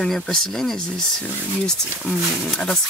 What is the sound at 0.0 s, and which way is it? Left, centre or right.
Speech, centre.